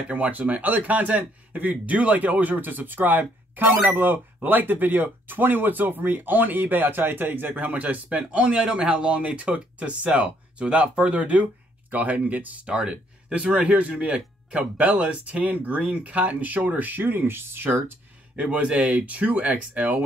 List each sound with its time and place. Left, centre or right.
0.1 s speech: right
12.6 s speech: right
15.4 s speech: right
18.3 s speech: right